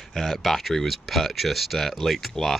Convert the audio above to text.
Battery was purchased late last